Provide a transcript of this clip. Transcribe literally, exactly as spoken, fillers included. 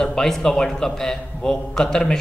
बाईस का world cup है वो कतर में।